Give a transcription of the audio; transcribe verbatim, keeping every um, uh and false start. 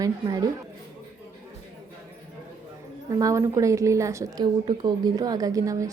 ಮಾಡಿ. ನಮ್ಮ ಮಾವನು ಕೂಡ ಇರಲಿಲ್ಲ ಅಷ್ಟೊತ್ತಿಗೆ, ಊಟಕ್ಕೆ ಹೋಗಿದ್ರು. ಹಾಗಾಗಿ ನಾವು.